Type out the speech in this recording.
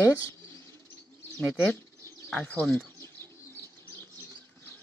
Es meter al fondo.